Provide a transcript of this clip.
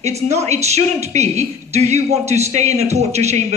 It shouldn't be, do you want to stay in a torture chamber?